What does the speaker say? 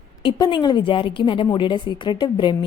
ഇപ്പം നിങ്ങൾ വിചാരിക്കും എന്റെ മുടിയുടെ സീക്രട്ട് ബ്രഹ്മി.